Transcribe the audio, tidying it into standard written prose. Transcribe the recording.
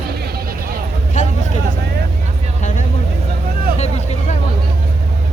খালি বিষ খাইতেছে। হ্যাঁ, বিষ খাইতেছে।